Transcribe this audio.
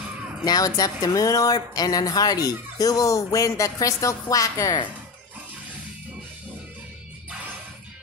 Now it's up to Moon Orb and Unhardy. Who will win the Crystal Quacker?